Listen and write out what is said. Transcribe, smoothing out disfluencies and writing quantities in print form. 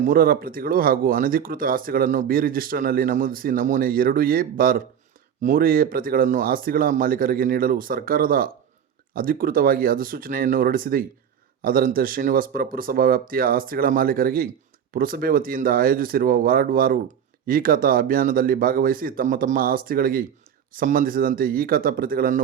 3ರ ಪ್ರತಿಗಳು ಹಾಗೂ ಅನಧಿಕೃತ ಆಸ್ತಿಗಳನ್ನು ಬಿ ರಿಜಿಸ್ಟರ್ನಲ್ಲಿ ನಮೂದಿಸಿ ನಮೂನೆ 2A/3A ಪ್ರತಿಗಳನ್ನು ಆಸ್ತಿಗಳ ಮಾಲೀಕರಿಗೆ ನೀಡಲು ಸರ್ಕಾರದ ಅಧಿಕೃತವಾಗಿ ಅಧಿಸೂಚನೆಯನ್ನು ಹೊರಡಿಸಿದೆ. ಅದರಂತೆ ಶ್ರೀನಿವಾಸಪುರ ಪುರಸಭಾ ವ್ಯಾಪ್ತಿಯ ಆಸ್ತಿಗಳ ಮಾಲೀಕರಿಗೆ ಪುರಸಭೆ ವತಿಯಿಂದ ಆಯೋಜಿಸಿರುವ ವಾರ್ಡ್ವಾರು ಇ ಖಾತಾ ಅಭಿಯಾನದಲ್ಲಿ ಭಾಗವಹಿಸಿ ತಮ್ಮ ತಮ್ಮ ಆಸ್ತಿಗಳಿಗೆ ಸಂಬಂಧಿಸಿದಂತೆ ಇ ಖಾತಾ ಪ್ರತಿಗಳನ್ನು.